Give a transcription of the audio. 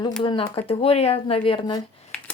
Улюблена категорія, мабуть.